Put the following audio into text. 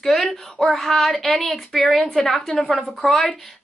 School or had any experience in acting in front of a crowd.